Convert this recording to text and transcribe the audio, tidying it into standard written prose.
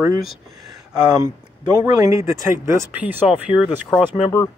Don't really need to take this piece off here, this cross member.